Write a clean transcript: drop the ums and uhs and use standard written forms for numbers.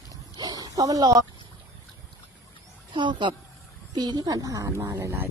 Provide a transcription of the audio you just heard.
เพราะมันร้อน เท่ากับปีที่ผ่านๆมาหลายๆ